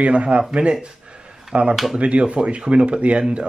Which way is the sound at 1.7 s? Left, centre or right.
Centre.